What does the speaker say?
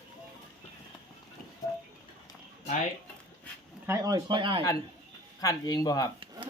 ขาย ขายอ้อยค่อยอ้าย คั่นเองบ่ครับ